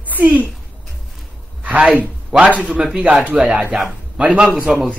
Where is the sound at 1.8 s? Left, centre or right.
Right.